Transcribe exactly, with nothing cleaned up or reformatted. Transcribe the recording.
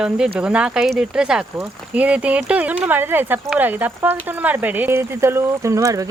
ಒಂದು ಇಡ್ಬೇಕು, ನಾಲ್ಕೈದು ಇಟ್ಟರೆ ಸಾಕು. ಈ ರೀತಿ ಇಟ್ಟು ತುಂಡು ಮಾಡಿದ್ರೆ ಸಪೂರಾಗಿ, ದಪ್ಪವಾಗಿ ತುಂಡು ಮಾಡಬೇಡಿ, ಈ ರೀತಿ ತೆಳು ತುಂಡು ಮಾಡಬೇಕು.